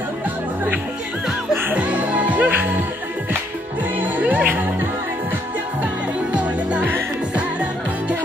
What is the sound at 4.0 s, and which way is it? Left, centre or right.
Music, right.